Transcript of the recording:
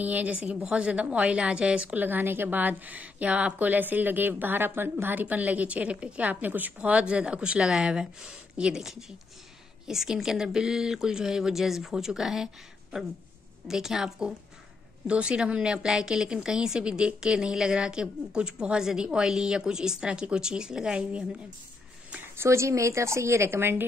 है जैसे कि बहुत ज़्यादा ऑयल आ जाए इसको लगाने के बाद, या आपको ऐसे लगे भारीपन लगे चेहरे पे कि आपने कुछ बहुत ज़्यादा कुछ लगाया हुआ है। ये देखिए जी, स्किन के अंदर बिल्कुल जो है वो जज्ब हो चुका है। और देखें आपको दो सीरम हमने अप्लाई किए, लेकिन कहीं से भी देख के नहीं लग रहा कि कुछ बहुत ज़्यादा ऑयली या कुछ इस तरह की कोई चीज़ लगाई हुई हमने। सो जी मेरी तरफ से ये रिकमेंडेड।